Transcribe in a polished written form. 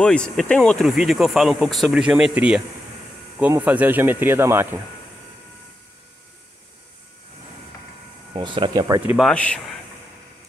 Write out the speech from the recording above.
Eu tenho um outro vídeo que eu falo um pouco sobre geometria, como fazer a geometria da máquina. Vou mostrar aqui a parte de baixo.